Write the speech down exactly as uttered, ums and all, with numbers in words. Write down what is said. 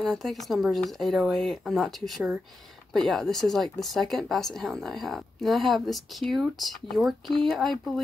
And I think his numbers is eight oh eight. I'm not too sure. But yeah, this is like the second Basset Hound that I have. And I have this cute Yorkie, I believe.